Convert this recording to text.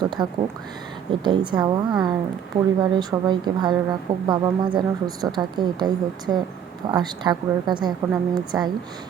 থাকুক, এটাই চাওয়া। আর পরিবারের সবাইকে ভালো রাখুক, বাবা মা যেন সুস্থ থাকে, এটাই হচ্ছে ঠাকুরের কাছে এখন আমি চাই।